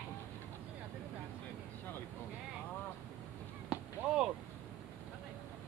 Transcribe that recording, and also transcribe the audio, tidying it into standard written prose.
시야가 이뻐. 아.